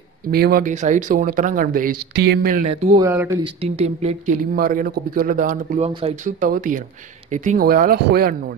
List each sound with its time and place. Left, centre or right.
0.3 s speech: right
2.6 s speech: right
3.0 s speech: centre
3.4 s speech: right